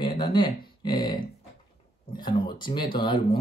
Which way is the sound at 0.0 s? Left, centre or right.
Centre.